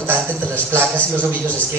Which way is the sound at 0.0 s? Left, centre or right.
Right.